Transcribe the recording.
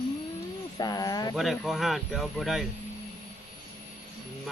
สาธุ บ่ได้ข้อห้าไปเอาบ่ได้